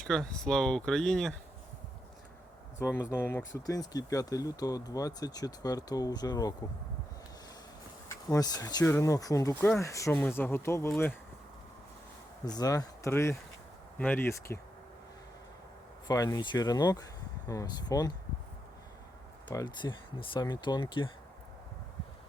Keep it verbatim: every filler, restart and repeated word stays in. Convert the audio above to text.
Слава Україні! З вами знову Максютинський, п'яте лютого двадцять четвертого вже року. Ось черенок фундука, що ми заготовили за три нарізки. Файний черенок, ось фон, пальці не самі тонкі.